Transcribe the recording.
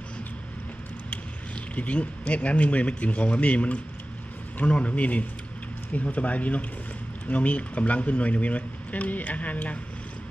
จริงๆ เฮ็ดงานเหนื่อยๆ มากิ๋นของแบบนี้มัน เฮานอนแบบนี้นี่ นี่เฮาสบายดีเนาะ เฮามีก๋ำลังขึ้นหน่อยหนึ่งไหม อันนี้อาหารหลัก